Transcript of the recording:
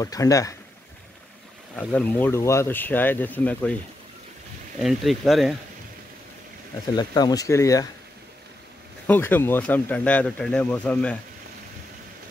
ठंडा है। अगर मूड हुआ तो शायद इसमें कोई एंट्री करें, ऐसे लगता मुश्किल ही है क्योंकि मौसम ठंडा है, तो ठंडे मौसम में।